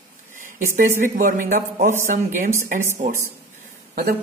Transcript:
Specific warming up of some games and sports, मतलब।